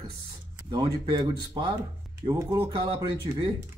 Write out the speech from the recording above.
Da onde pega o disparo. Eu vou colocar lá pra gente ver.